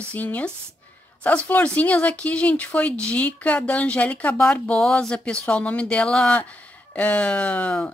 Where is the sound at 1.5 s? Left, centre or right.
Left.